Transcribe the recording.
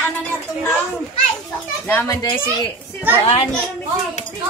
Naman dahil si Kuan.